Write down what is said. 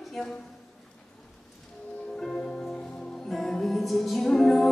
Thank you. Mary, did you know?